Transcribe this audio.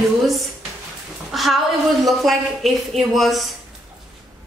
Use how it would look like if it was.